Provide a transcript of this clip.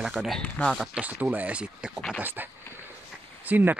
Vieläkö ne naakat tosta tulee sitten, kun mä tästä sinne.